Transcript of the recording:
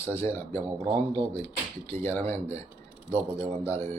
Stasera abbiamo pronto perché chiaramente dopo devo andare.